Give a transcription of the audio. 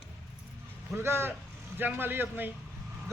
फुलगा जन्माला येत नाही.